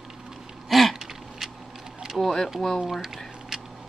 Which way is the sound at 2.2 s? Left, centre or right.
Centre.